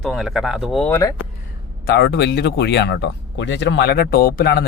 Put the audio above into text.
തോന്നുന്നില്ല. കാരണം അതുപോലെ താഴോട്ട് വലിയൊരു കുഴിയാണ് കേട്ടോ. കുഴി എന്ന് വെച്ചിട്ട് മലയുടെ ടോപ്പിലാണ്.